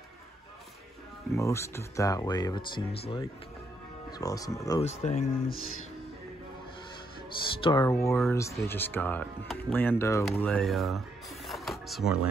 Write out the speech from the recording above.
Most of that wave, it seems like, as well as some of those things. Star Wars, they just got Lando, Leia, some more Lando.